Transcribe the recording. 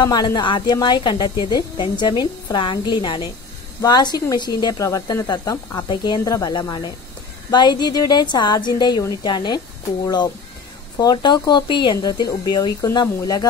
ആണെന്ന് ആദ്യമായി കണ്ടെത്തിയത് ബെഞ്ചമിൻ ഫ്രാങ്ക്ലിനാണ്. വാഷിംഗ് മെഷീന്റെ പ്രവർത്തന തത്വം അപകേന്ദ്ര ബലമാണ്. വൈദ്യുതിയുടെ ചാർജിന്റെ യൂണിറ്റാണ് കൂളോം. ഫോട്ടോകോപ്പി യന്ത്രത്തിൽ ഉപയോഗിക്കുന്ന മൂലകം.